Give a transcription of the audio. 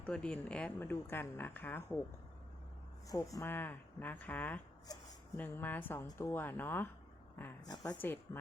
ตัวเด่นแอดมาดูกันนะคะ6 6มานะคะ1มา2ตัวเนาะ แล้วก็7มา